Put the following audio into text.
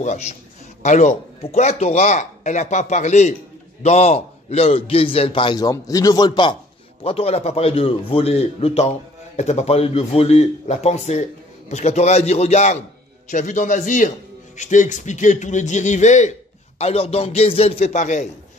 Alors, pourquoi la Torah, elle n'a pas parlé dans le Gezel, par exemple? Il ne vole pas. Pourquoi la Torah, elle n'a pas parlé de voler le temps? Elle n'a pas parlé de voler la pensée? Parce que la Torah a dit, regarde, tu as vu dans Nazir, je t'ai expliqué tous les dérivés, alors dans Gezel, fais pareil.